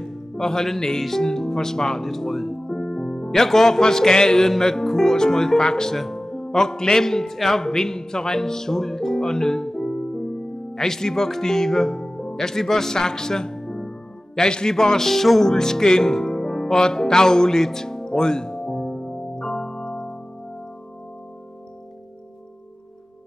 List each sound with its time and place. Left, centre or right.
0.0 s music: centre
1.0 s a man's voice: centre
15.5 s music: centre